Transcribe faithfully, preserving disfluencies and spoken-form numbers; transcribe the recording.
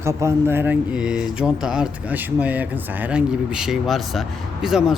Kapağında herhangi e, conta artık aşınmaya yakınsa, herhangi bir şey varsa bir zaman.